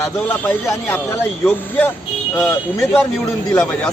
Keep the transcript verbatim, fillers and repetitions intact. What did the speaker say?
गाजवला पाहिजे आणि आपल्याला योग्य अ, उमेदवार निवडून दिला पाहिजे.